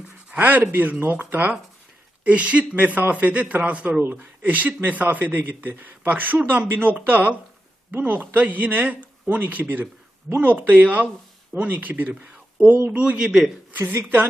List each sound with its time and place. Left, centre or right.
0.3 s a man's voice: right
13.7 s speech: right